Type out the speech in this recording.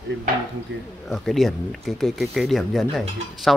Ở cái điểm nhấn này. Sau.